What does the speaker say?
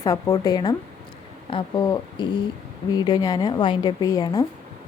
Support ചെയ്യണം. അപ്പോൾ ഈ വീഡിയോ ഞാൻ വൈൻഡപ്പ് ചെയ്യാണ്.